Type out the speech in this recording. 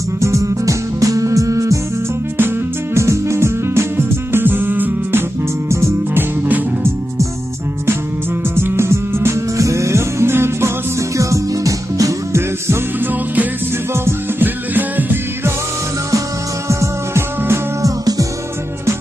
है अपने पास क्या झूठे सपनों के सिवा, दिल है वीराना।